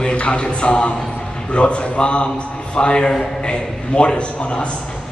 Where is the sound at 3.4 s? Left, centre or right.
Left.